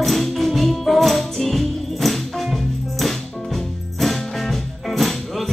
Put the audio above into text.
Taking me for tea.